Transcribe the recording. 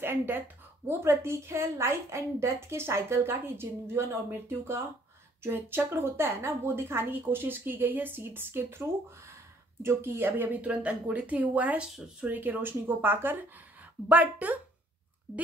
And death वो प्रतीक है life and death के साइकिल का, कि जीवन और मृत्यु का जो है चक्र होता है ना, वो दिखाने की कोशिश की गई है सीड्स के थ्रू, जो कि अभी अभी तुरंत अंकुरित ही हुआ है सूर्य की रोशनी को पाकर। बट।